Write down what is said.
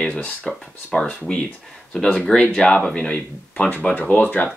With sparse weeds. So it does a great job of, you know, you punch a bunch of holes, drop the